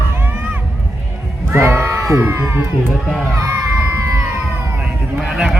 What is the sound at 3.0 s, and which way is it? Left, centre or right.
Speech, centre.